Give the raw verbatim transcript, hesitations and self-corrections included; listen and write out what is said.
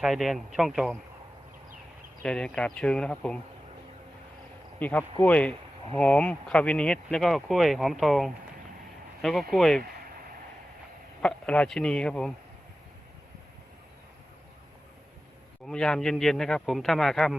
ชายแดนช่องจอม ชายแดนกาบเชิงนะครับผม นี่ครับกล้วยหอมคาวินิสแล้วก็กล้วยหอมทอง แล้วก็กล้วย พระราชินีครับผม ผมยามเย็นๆนะครับ ผมถ้ามาค่ำ